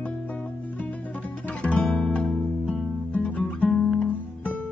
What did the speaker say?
(no speech)